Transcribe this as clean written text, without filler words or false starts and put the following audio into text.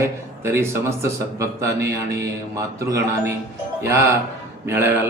तरी समस्त सद्भक्तांनी आणि मातृगणांनी या मेळाव्याला.